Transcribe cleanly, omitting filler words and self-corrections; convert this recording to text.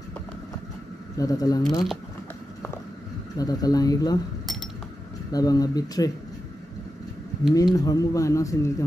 Lata kalang lo. Lata kalang-iklo. Labang a battery. Main hormu abang non si nelitum